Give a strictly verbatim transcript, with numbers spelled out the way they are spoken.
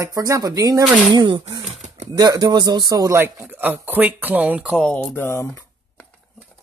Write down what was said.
Like, for example, you never knew there, there was also like a Quake clone called um,